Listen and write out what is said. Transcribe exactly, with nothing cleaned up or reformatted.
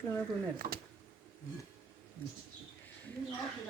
തുന്നരുത്.